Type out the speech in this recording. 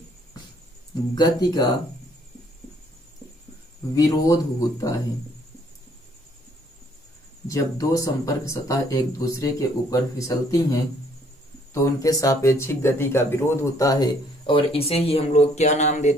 गति का विरोध होता है। जब दो संपर्क सतह एक दूसरे के ऊपर फिसलती हैं तो उनके सापेक्षिक गति का विरोध होता है, और इसे ही हम लोग क्या नाम देते